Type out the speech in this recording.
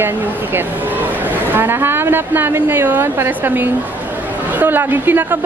Yan yung ticket. Nahanap namin ngayon. Pares kaming ito lagi kinakabahan.